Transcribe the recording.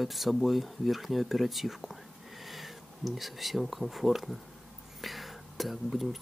Собой верхнюю оперативку. Не совсем комфортно. Так, будем.